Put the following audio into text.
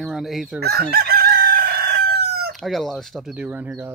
Around the 8th or the 10th. I got a lot of stuff to do around here, guys.